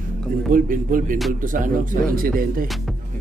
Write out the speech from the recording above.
Involved to sa ano, sa insidente.